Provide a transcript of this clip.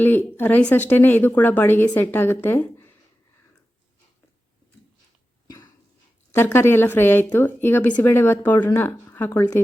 Rice ಅಷ್ಟೇ ಇದು ಕೂಡ ಬಾಡಿಗೆ ಸೆಟ್ ಆಗುತ್ತೆ. ತರಕಾರಿ ಎಲ್ಲ ಫ್ರೈ ಆಯಿತು. ಈಗ ಬಿಸಿಬೇಳೆಭಾತ್ ಪೌಡ್ರನ್ನ ಹಾಕ್ಕೊಳ್ತೀವಿ.